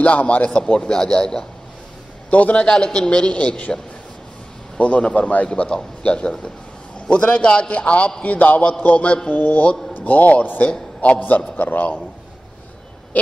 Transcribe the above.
हमारे सपोर्ट में आ जाएगा। तो उसने कहा लेकिन मेरी एक शर्त है। हुज़ूर ने फरमाया कि बताओ क्या शर्त है। उसने कहा कि आपकी दावत को मैं बहुत गौर से ऑब्जर्व कर रहा हूँ।